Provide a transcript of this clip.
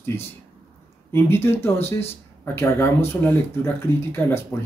Justicia. Invito entonces a que hagamos una lectura crítica de las políticas.